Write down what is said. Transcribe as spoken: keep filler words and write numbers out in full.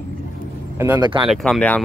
And then they kind of come down.